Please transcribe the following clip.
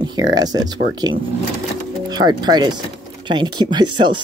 Here as it's working. Hard part is trying to keep myself